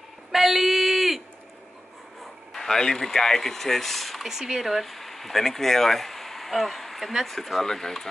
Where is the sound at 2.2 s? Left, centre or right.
Centre.